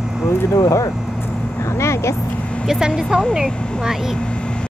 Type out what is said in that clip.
What are you gonna do with her? I don't know. I guess I'm just holding her while I eat.